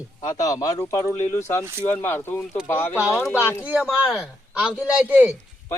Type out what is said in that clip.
હા, તો અમારું રૂપારું લીલું સામ થયું હોય ને માર તો ઊન તો ભાવે નહીં. પાવાનું બાકી છે મારે આવતી લાઈટે.